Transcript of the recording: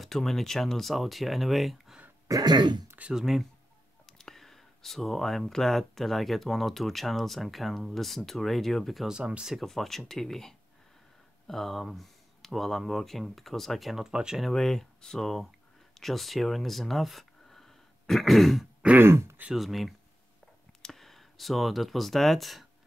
Too many channels out here anyway. Excuse me. So I am glad that I get one or two channels and can listen to radio, because I'm sick of watching TV while I'm working, because I cannot watch anyway. So just hearing is enough. Excuse me. So that was that.